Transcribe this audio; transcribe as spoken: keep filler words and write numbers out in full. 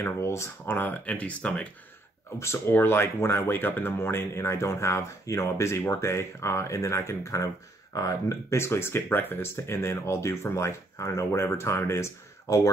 Intervals on an empty stomach. So, or like when I wake up in the morning and I don't have, you know, a busy work day, uh, and then I can kind of uh, basically skip breakfast, and then I'll do from like, I don't know, whatever time it is, I'll work.